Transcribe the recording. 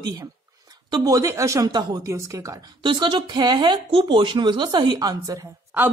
है, तो बौद्धिक अक्षमता होती है उसके कारण। तो इसका जो ख है कुपोषण, वो इसका सही आंसर है। अब।